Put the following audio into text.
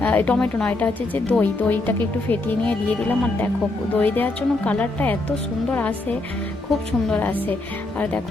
Tomato নয়, এটা হচ্ছে যে দইটাকে একটু ফেটিয়ে নিয়ে দিয়ে দিলাম। আর দেখো দই দেওয়ার জন্য কালারটা এত সুন্দর আসে, খুব সুন্দর আসে। আর দেখো।